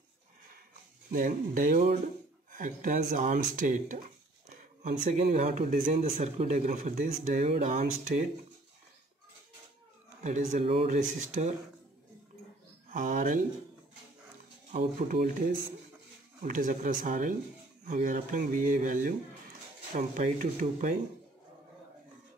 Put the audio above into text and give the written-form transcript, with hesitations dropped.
Then diode act as on state. Once again we have to design the circuit diagram for this. Diode on state, that is the load resistor RL, output voltage, voltage across RL. Now we are applying VA value from pi to 2 pi.